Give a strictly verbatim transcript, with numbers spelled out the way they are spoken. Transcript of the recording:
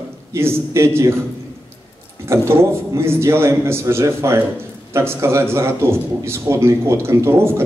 Из этих контуров мы сделаем S V G файл, так сказать, заготовку, исходный код контуров.